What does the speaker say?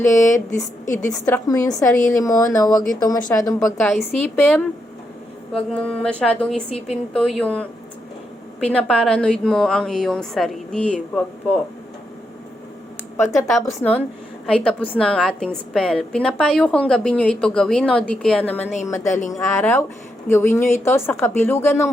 I-distract mo yung sarili mo na huwag ito masyadong pagkaisipin. Huwag mong masyadong isipin to yung pinaparanoid mo ang iyong sarili. Huwag po. Pagkatapos nun, ay tapos na ang ating spell. Pinapayo kong gabi nyo ito gawin o di kaya naman ay madaling araw. Gawin nyo ito sa kabilugan ng